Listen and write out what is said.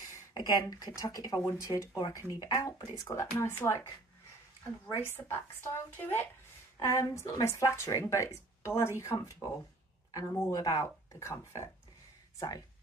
Again, could tuck it if I wanted, or I can leave it out, but it's got that nice like kind of racerback style to it. It's not the most flattering, but it's bloody comfortable, and I'm all about the comfort. So.